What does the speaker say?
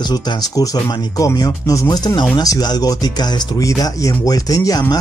Su transcurso al manicomio, nos muestran a una ciudad gótica destruida y envuelta en llamas.